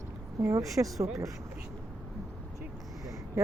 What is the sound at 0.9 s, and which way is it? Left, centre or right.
Speech, right.